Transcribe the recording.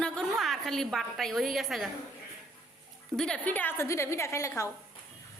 করবো আর খালি বাটটাই হয়ে গেছে গা। দুইটা পিঠা আছে, দুইটা পিঠা খাইলে খাও।